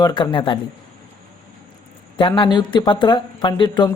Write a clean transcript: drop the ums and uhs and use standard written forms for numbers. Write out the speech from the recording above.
करण्यात आली. त्यांना नियुक्तीपत्र पंडित.